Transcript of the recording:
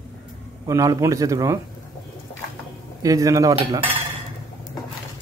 ஒரு 4 பூண்டு சேர்த்துக்கிறோம். இஞ்சி நல்லா வறுத்துக்கலாம்.